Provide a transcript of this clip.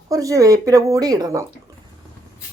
കുറച്ച് വേപ്പില കൂടി ഇടണം.